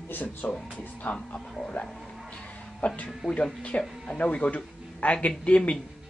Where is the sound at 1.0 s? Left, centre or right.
Left.